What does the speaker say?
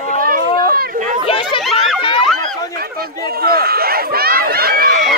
Jeszcze trochę! Na koniec pan biegnie!